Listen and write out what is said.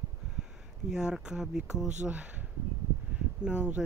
Yarka, because now the